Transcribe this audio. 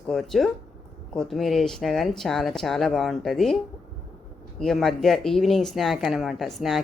వేసుకోవచ్చు. కొత్తిమీర వేసినా కానీ చాలా చాలా బాగుంటుంది. ఇక మధ్య ఈవినింగ్ స్నాక్ అనమాట. స్నాక్.